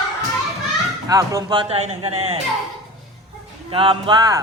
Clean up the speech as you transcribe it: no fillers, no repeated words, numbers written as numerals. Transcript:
อ้าวกลุ่มพอใจ1คะแนน คำว่า